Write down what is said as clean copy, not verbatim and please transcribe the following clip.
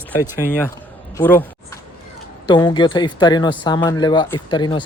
થાય છે અહીંયા પૂરો. તો હું ગયો હતો ઇફતારીનો સામાન લેવા. ઇફતારીનો.